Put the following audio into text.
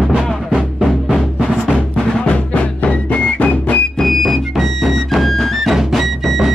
Louder.